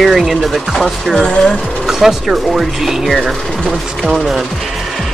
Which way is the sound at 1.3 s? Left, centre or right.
Left.